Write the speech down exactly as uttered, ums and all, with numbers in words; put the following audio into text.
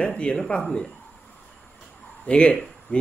තියෙන ප්‍රශ්නය. මේක.